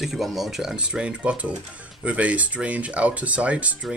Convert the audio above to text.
Sticky Bomb Launcher, and Strange Bottle, with a Strange Outer Sight,